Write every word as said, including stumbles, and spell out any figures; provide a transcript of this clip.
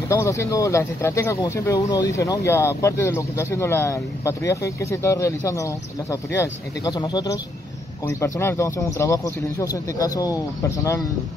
Estamos haciendo las estrategias, como siempre uno dice, ¿no? Y aparte de lo que está haciendo la, el patrullaje, ¿qué se está realizando las autoridades? En este caso nosotros, con mi personal, estamos haciendo un trabajo silencioso, en este caso personal.